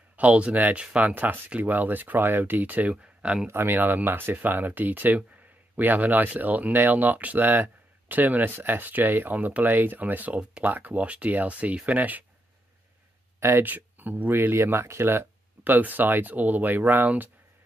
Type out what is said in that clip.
Holds an edge fantastically well, this Cryo D2, and I mean, I'm a massive fan of D2. We have a nice little nail notch there, Terminus SJ on the blade on this sort of black wash DLC finish. Edge really immaculate, both sides all the way round.